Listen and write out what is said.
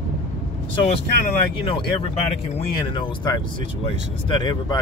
So it's kind of like, you know, everybody can win in those types of situations instead of everybody